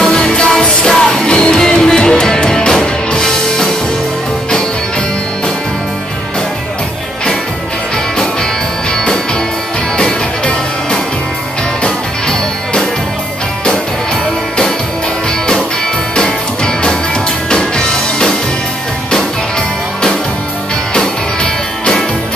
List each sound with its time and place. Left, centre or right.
0.0 s music: centre
8.9 s music: centre
16.2 s music: centre